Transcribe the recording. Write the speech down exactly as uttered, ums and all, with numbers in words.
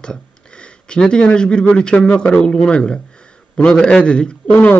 Kinetik enerji bir bölü iki m v kare olduğuna göre buna da E dedik. on altı.